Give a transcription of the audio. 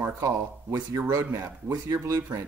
Our call with your roadmap, with your blueprint.